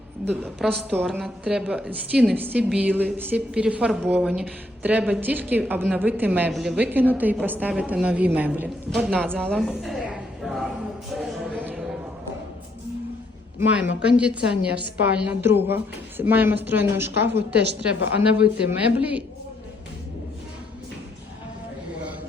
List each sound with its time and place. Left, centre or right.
0.6 s a woman's voice: centre
9.4 s a sound: centre
13.6 s a woman's voice: centre
17.6 s a woman's voice: right
18.3 s a woman's voice: centre